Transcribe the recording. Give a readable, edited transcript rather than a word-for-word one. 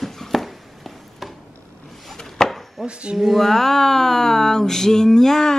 Oh, stylé. Waouh, génial.